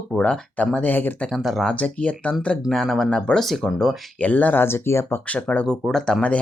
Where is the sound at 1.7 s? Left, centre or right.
Centre.